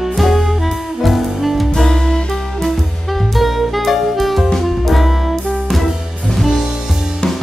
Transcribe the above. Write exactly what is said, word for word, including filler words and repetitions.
(no speech)